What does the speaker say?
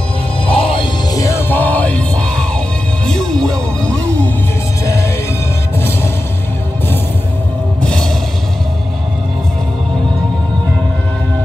I hereby vow you will rue this day.